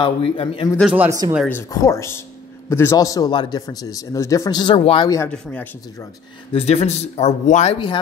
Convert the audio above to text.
I mean, there's a lot of similarities, of course, but there's also a lot of differences. And those differences are why we have different reactions to drugs. Those differences are why we have